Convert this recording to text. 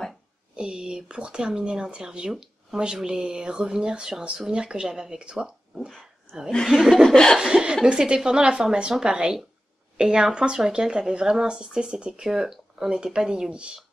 Et pour terminer l'interview, moi je voulais revenir sur un souvenir que j'avais avec toi. Ah ouais. Donc c'était pendant la formation, pareil. Et il y a un point sur lequel tu avais vraiment insisté, c'était que on n'était pas des yogis.